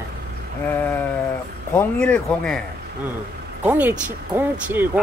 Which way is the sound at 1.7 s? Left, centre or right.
Centre.